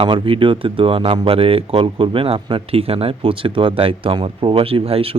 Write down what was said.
আমার ভিডিওতে দেওয়া নাম্বারে কল করবেন, আপনার ঠিকানায় পৌঁছে দেওয়ার দায়িত্ব আমার। প্রবাসী ভাই।